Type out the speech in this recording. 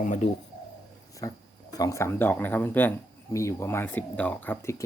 มาดู สัก2-3ดอกนะครับเพื่อนๆมีอยู่ประมาณ10ดอกครับที่เก็บ